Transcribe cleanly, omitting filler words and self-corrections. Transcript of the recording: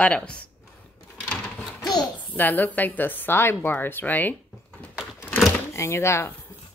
What else? This. That looks like the sidebars, right? And you got